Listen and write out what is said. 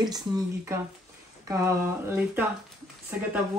Sirsnīgi, ka Lita sagatavo.